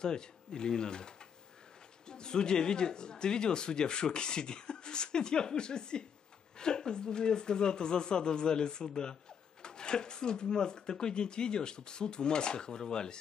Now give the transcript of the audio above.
Ставить или не надо? Судья видел, ты видела, судья в шоке сидит? Судья в ужасе. Я сказал, это засада в зале суда. Суд в масках. Такой день видел, чтобы суд в масках ворвались.